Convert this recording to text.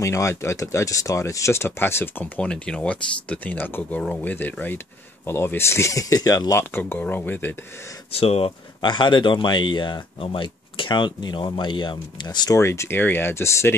You know, I just thought it's just a passive component. You know, what's the thing that could go wrong with it, right? Well, obviously, a lot could go wrong with it. So I had it on my count, you know, on my storage area, just sitting.